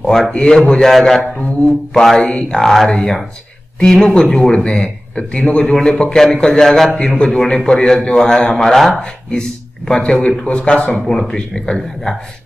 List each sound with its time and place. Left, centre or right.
0.0 s a man's voice: centre
8.5 s speech: centre
9.0 s a man's voice: centre